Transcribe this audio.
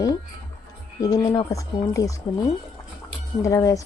ఇది నేను ఒక స్పూన్ తీసుకుని ఇందులో వేసుకుని.